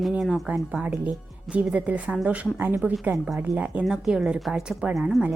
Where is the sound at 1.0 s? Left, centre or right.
Centre.